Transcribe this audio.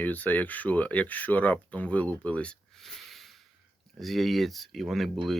Це якщо раптом вилупились з яєць і вони були.